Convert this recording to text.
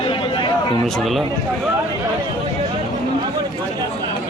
పుంగనూరు సంతలో.